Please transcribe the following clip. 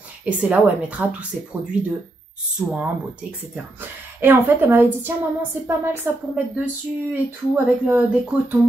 Et c'est là où elle mettra tous ses produits de soins, beauté, etc. Et en fait, elle m'avait dit, tiens maman, c'est pas mal ça pour mettre dessus et tout, avec des cotons.